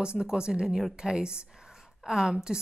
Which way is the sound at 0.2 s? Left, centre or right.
Centre.